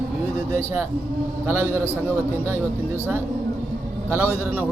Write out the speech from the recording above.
ವಿವಿಧ ದೇಶ ಕಲಾವಿದರ ಸಂಘ ವತಿಯಿಂದ ಇವತ್ತಿನ ದಿವಸ ಕಲಾವಿದರನ್ನು.